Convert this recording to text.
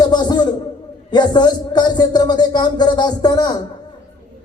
पासून या सहकार क्षेत्रामध्ये काम करत असताना.